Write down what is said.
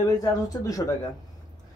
Delivery charge হচ্ছে 200 টাকা।